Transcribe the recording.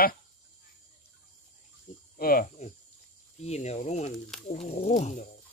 เออ พี่เนี่ยลงมัน โอ้โห